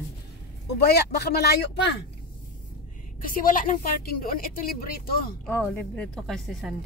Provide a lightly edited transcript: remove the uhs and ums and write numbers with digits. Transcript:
O baya, baka malayo pa. Kasi wala nang parking doon. Ito libre ito. Oh, libre to kasi Sunday.